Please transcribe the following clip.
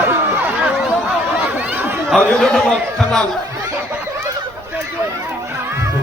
เอา ยก ยก ยก ข้างล่าง